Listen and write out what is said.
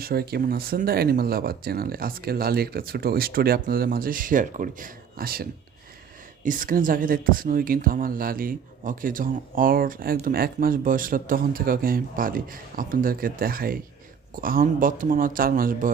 সবাই কেমন আছেন? The animal লাভার চ্যানেলে আজকে লালি একটা ছোটো স্টোরি আপনাদের মাঝে শেয়ার করি, আসেন। স্ক্রিনে যাকে দেখতেছেন ওই কিন্তু আমার লালি। ওকে যখন ওর একদম 1 মাস বয়স ছিল তখন থেকে ওকে আমি পালি, আপনাদেরকে দেখাই। এখন বর্তমানে ওর 4 মাস বয়স।